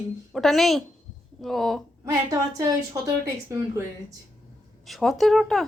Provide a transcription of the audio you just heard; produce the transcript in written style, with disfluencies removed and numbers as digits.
ওটা নেই? ও। মানে একটা বাচ্চা ওই 17টা এক্সপেরিমেন্ট করে এনেছে। 17টা?